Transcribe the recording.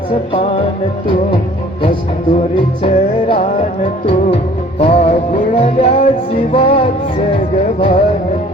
पान तू, कस्तुरीच रान तू, पागुळल्या जीवाच गभान.